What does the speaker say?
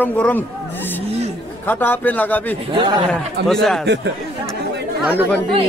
Gorom gorom. Khata pen lagabi. Manu khan bi.